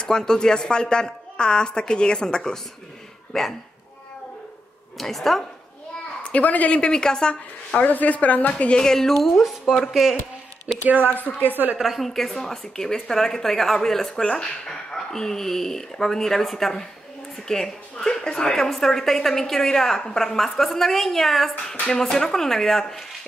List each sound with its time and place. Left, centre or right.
0.0 s a woman's voice: centre
4.9 s speech: centre
6.2 s a woman's voice: left
7.8 s speech: left
8.7 s speech: centre
11.1 s speech: left
11.4 s a woman's voice: right
11.8 s a woman's voice: centre